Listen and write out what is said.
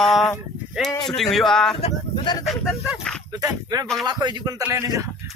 ᱥᱩᱴᱤᱝ ᱦᱩᱭᱩᱜᱼᱟ᱾ ᱱᱚᱛᱮ, ᱱᱚᱛᱮ, ᱱᱚᱛᱮ, ᱱᱚᱛᱮ, ᱵᱟᱝᱞᱟ ᱠᱷᱚᱡ ᱦᱤᱡᱩᱜ ᱠᱟᱱ ᱛᱟᱞᱮᱭᱟ ᱱᱩᱭ ᱫᱚ᱾